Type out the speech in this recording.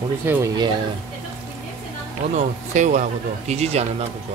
우리 새우 이게 어느 새우하고도 뒤지지 않을 만큼 좋아.